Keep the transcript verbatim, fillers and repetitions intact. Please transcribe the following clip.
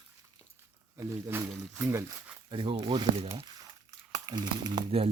ಅಲ್ಲಿ ಅಲ್ಲಿ ಅಲ್ಲಿ ಸಿಂಗಲ್. ಅರೆ ಹೋ ಹೋದ ಕಡೆಗ ಅಲ್ಲಿ ಇಲ್ಲಿ ಇದೆ ಅಲ್ಲಿ.